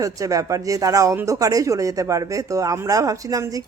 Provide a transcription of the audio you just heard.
হচ্ছে ব্যাপার যে তারা অন্ধকারে চলে যেতে পারবে। তো আমরা ভাবছিলাম যে।